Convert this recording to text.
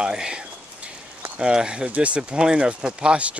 The discipline of preposterous.